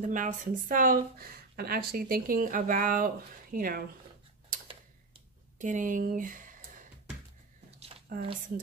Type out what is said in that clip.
The mouse himself. I'm actually thinking about, you know, getting some.